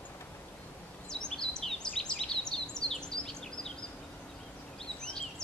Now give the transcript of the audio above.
(no speech)